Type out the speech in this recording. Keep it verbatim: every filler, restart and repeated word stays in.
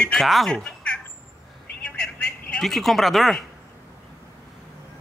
Carro? Pique comprador?